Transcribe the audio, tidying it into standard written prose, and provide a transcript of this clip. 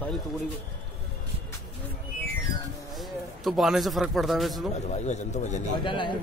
तो बाने से फर्क पड़ता है वैसे तो। भाई वजन तो वजन ही है।